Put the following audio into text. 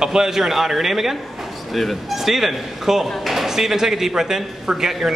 A pleasure and honor. Your name again? Steven. Steven, cool. Steven, take a deep breath in. Forget your